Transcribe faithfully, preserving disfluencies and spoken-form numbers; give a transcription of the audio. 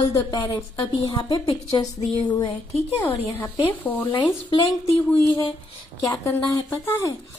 The parents. अभी यहाँ पे पिक्चर्स दिए हुए हैं, ठीक है, और यहाँ पे four lines blank दी हुई है। क्या करना है पता है?